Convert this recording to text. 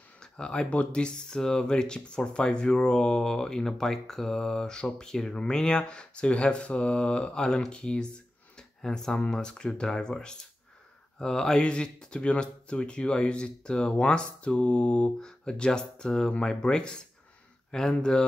I bought this very cheap for €5 in a bike shop here in Romania. So you have Allen keys and some screwdrivers. I use it, to be honest with you, I use it once to adjust my brakes, and